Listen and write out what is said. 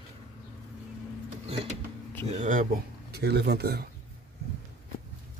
É bom, que levanta ela.